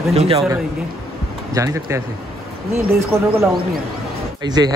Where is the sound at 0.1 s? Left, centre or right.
Centre.